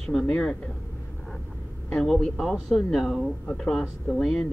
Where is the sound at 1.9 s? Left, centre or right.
Centre.